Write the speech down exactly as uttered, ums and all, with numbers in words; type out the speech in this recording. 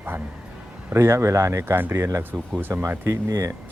พัน ระยะเวลาในการเรียนหลักสูตรครูสมาธิเนี่ย